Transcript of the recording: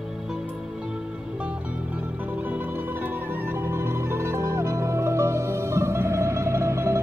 (no speech)